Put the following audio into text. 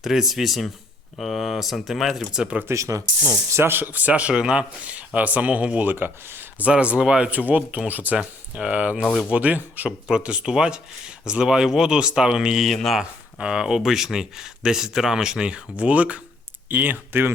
38 сантиметрів, це практично, ну, вся ширина самого вулика. Зараз зливаю цю воду, тому що це налив води, щоб протестувати. Зливаю воду, ставимо її на обичний 10-рамочний вулик і дивимося.